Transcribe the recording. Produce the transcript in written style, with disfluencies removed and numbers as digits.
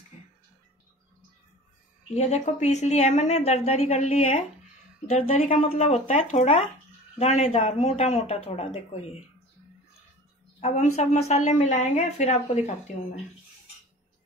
ये देखो पीस लिया है मैंने, दरदरी कर ली है। दरदरी का मतलब होता है थोड़ा दानेदार, मोटा मोटा थोड़ा। देखो ये अब हम सब मसाले मिलाएंगे, फिर आपको दिखाती हूँ मैं।